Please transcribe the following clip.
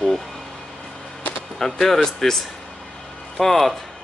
And there is this part.